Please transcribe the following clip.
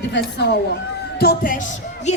Wesoło. To też jest.